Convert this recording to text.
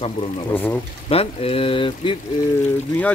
Buranın havası. Ben bir dünya